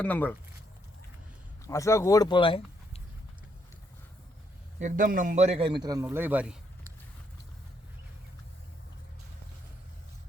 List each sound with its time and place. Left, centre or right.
0.0 s speech: centre
1.6 s speech: centre
4.8 s a man's voice: right; by 6.6 s centre